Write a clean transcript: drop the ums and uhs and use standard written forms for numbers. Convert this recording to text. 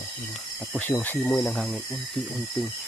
Tapos yung simoy ng hangin, unti-unting.